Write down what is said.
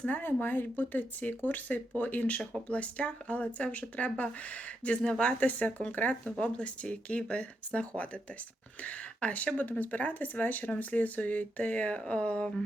Знаю, мають бути ці курси по інших областях, але це вже треба дізнаватися конкретно в області, в якій ви знаходитесь. А ще будемо збиратись вечором з Лізою йти.